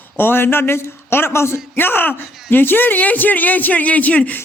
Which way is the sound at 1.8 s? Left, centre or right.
Left.